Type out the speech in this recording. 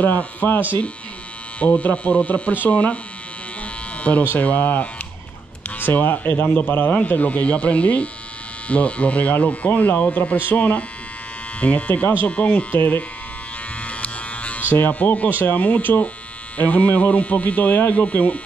Fácil, otras por otras personas, pero se va dando para adelante. Lo que yo aprendí lo regalo con la otra persona, en este caso con ustedes. Sea poco, sea mucho, es mejor un poquito de algo que